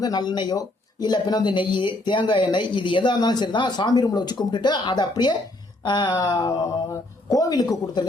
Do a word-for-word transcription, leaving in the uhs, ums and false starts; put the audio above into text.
நல்லெண்ணெயோ இல்லை பின்ன வந்து நெய், தேங்காய் எண்ணெய், இது எதாக இருந்தாலும் சரி தான், சாமி ரூமில் வச்சு கும்பிட்டுட்டு அதை அப்படியே கோவிலுக்கு கொடுத்துருங்க.